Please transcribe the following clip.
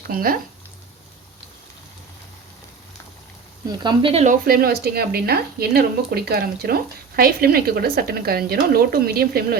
வச்சுக்கோங்க. நீங்கள் கம்ப்ளீட்டாக லோ ஃப்ளேமில் வச்சிட்டிங்க அப்படின்னா எண்ணெய் ரொம்ப குடிக்க ஆரம்பிச்சிடும். ஹை ஃப்ளேமில் வைக்கக்கூடாது, சட்டுன்னு கரைஞ்சிரும். Low to medium ஃப்ளேமில்.